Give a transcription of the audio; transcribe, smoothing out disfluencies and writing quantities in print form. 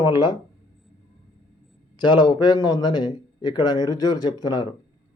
వల్ల చాలా ఉపయోగంగా ఉందని ఇక్కడ నిరుద్యోగులు చెప్తున్నారు.